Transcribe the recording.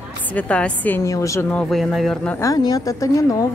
Цвета осенние уже новые, наверное. А, нет, это не новые.